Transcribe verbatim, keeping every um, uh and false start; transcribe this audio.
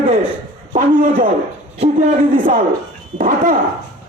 Gas, পানীয় জল, দুই টাকা কেজি চাল, ভাতা।